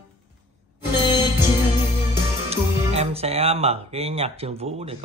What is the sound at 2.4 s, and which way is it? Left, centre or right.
Speech, right.